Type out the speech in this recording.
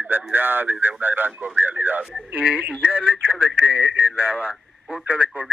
Solidaridad y de una gran cordialidad. Y ya el hecho de que la Junta de Coordinación